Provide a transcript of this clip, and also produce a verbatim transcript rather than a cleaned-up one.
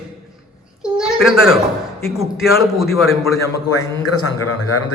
പിന്നെന്തായാലോ, ഈ കുട്ടികൾ പൂതി പറയുമ്പോൾ നമുക്ക് ഭയങ്കര സങ്കടമാണ്. കാരണം.